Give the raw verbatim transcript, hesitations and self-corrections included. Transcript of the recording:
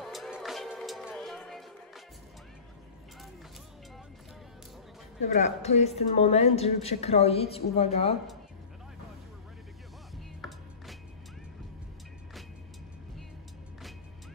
Dobra, to jest ten moment, żeby przekroić. Uwaga.